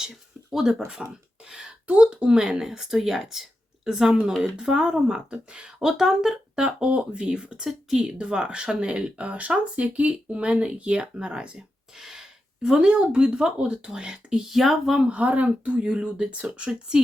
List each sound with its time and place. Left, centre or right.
0.1 s a sound: centre
0.7 s speech: centre
1.5 s a sound: right
1.9 s speech: right
7.7 s speech: centre
8.0 s speech: right
11.9 s speech: centre
14.5 s speech: centre
15.1 s speech: right